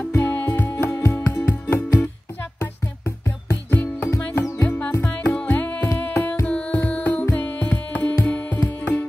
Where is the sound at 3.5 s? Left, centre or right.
Left.